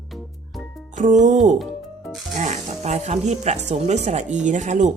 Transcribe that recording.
ครู ต่อไปคำที่ประสมด้วยสระอีนะคะลูก